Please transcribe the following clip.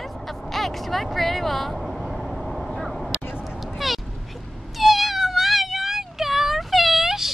Of X to my pretty wall. Hey. Yeah, my goldfish.